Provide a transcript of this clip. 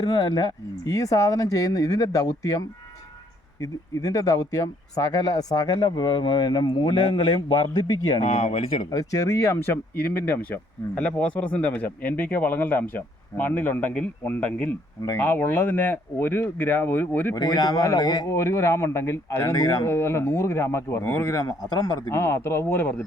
അല്ല, ഈ സാധനം ചെയ്യുന്ന ഇതിന്റെ ദൗത്യം, ഇതിന്റെ ദൗത്യം സകല സകല പിന്നെ മൂലകങ്ങളെയും വർദ്ധിപ്പിക്കുകയാണ് ചെയ്യുന്നത്. വലിച്ചെടുക്കും. അത് ചെറിയ അംശം, ഇരുമ്പിന്റെ അംശം, അല്ല ഫോസ്ഫറസിന്റെ അംശം, NPK വളങ്ങളുടെ അംശം മണ്ണിലുണ്ടെങ്കിൽ ആ ഉള്ളതിനെ ഒരു ഗ്രാം ഒരു ഗ്രാം അല്ല, ഒരു ഗ്രാം ഉണ്ടെങ്കിൽ അതിനെ 2 ഗ്രാം. അല്ല, 100 ഗ്രാമാക്കി വർദ്ധിപ്പിക്കും. 100 ഗ്രാം അത്രയും വർദ്ധിപ്പിക്കും. അത്ര അതുപോലെ വർദ്ധിപ്പിക്കും.